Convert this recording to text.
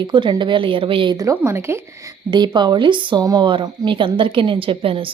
2025లో మనకి దీపావళి సోమవారం. మీకు అందరికీ నేను చెప్పాను.